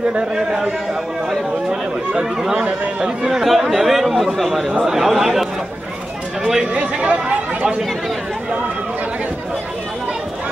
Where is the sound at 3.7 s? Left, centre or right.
Centre.